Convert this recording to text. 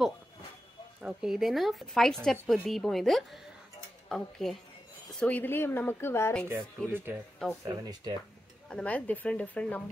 Okay, இது என்ன 5 step தீபம் இது. ஓகே, ஸோ இதுலேயே நமக்கு வேற step, 2 step, 7 step அந்த மாதிரி டிஃப்ரெண்ட் டிஃப்ரெண்ட்.